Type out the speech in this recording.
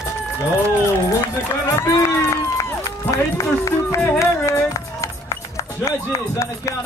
Yo, who's it gonna be? Pipes or Super Herrick? Judges on the count.